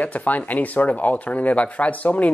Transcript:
Yet to find any sort of alternative. I've tried so many